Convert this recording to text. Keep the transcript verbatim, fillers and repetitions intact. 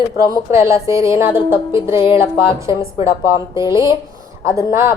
ಪ್ರಮುಖರೆಲ್ಲ ಸೇರಿ ಏನಾದರೂ ತಪ್ಪಿದ್ರೆ ಹೇಳಪ್ಪ, ಕ್ಷಮಿಸ್ಬಿಡಪ್ಪ ಅಂತೇಳಿ ಅದನ್ನು.